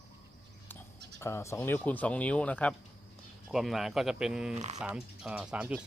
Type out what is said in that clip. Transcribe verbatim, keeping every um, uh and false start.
สองนิ้วคูณสองนิ้วนะครับ ความหนาก็จะเป็นสาม สามจุด